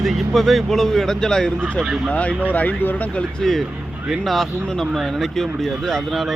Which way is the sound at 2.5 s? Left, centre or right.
Left.